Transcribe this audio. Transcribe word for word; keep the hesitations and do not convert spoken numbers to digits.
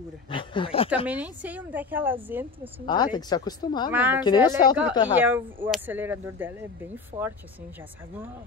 E também nem sei onde é que elas entram, assim. Ah, tem que se acostumar, né? Que nem Mas é o Celta que tu é E é o, o acelerador dela é bem forte, assim, já sabe.